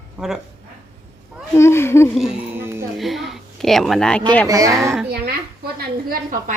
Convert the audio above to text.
ว่าเด้อ แก้มมานะแก้มมานะ อย่างนะโคตรนั่นเพื่อนเขาไป